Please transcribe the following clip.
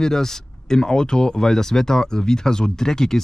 Wir das im Auto, weil das Wetter wieder so dreckig ist.